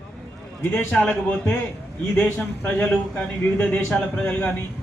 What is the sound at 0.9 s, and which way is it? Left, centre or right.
Speech, centre.